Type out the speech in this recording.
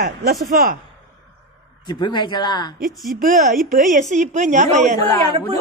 老师傅。几百块钱啦？有几百，100也是100，200也。